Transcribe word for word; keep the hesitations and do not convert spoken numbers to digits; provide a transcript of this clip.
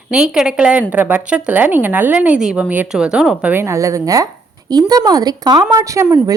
நெய் கிடைக்கலன்ற பட்சத்தில் நீங்கள் நல்லெண்ணெய் தீபம் ஏற்றுவதும் ரொம்பவே நல்லதுங்க. இந்த மாதிரி காமாட்சி அம்மன்.